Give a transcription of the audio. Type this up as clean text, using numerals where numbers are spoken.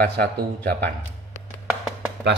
41 Japan.